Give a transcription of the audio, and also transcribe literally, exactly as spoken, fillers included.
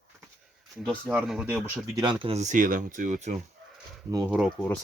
Він досить гарно вродив, бо ще дві ділянки не засіяли оцю, оцю минулого року.